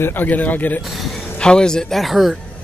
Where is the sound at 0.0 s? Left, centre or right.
Left.